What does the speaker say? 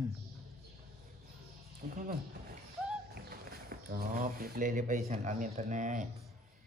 កូនចប់លាបលេលាបអីសិនអត់មានទៅណា។